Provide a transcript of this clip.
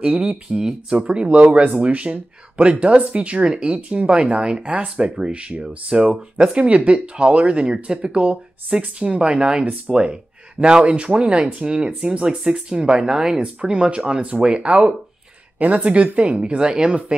1080p, so a pretty low resolution, but it does feature an 18:9 aspect ratio, so that's going to be a bit taller than your typical 16:9 display. Now, in 2019, it seems like 16:9 is pretty much on its way out, and that's a good thing because I am a fan.